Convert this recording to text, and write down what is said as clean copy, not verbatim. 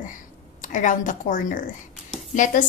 Around the corner. Let us